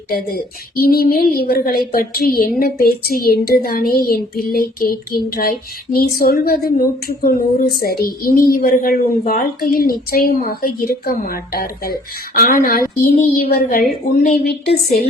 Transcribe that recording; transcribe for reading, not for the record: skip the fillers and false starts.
இனிமேல் இவர்களை பற்றி என்ன பேச்சு என்றுதானே என் பிள்ளை கேட்கின்றாய். நீ சொல்வது 100க்கு 100 சரி. இனி இவர்கள் உன் வாழ்க்கையில் நிச்சயமாக இருக்க மாட்டார்கள். ஆனால் இனி இவர்கள் உன்னை விட்டு.